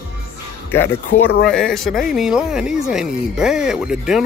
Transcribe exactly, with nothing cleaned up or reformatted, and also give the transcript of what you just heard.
Got the corduroy action. I ain't even lying. These ain't even bad with the denim.